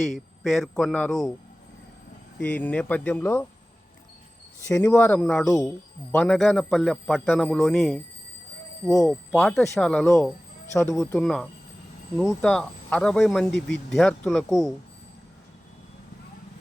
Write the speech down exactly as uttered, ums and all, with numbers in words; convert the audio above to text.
పేర్కొన్నారు. ఈ నేపథ్యంలో శనివారం నాడు బనగానపల్లె పట్టణంలోని ఓ పాఠశాలలో చదువుతున్న నూట అరవై మంది విద్యార్థులకు.